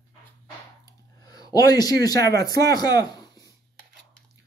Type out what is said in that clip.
All yeshivas have Hatzlacha.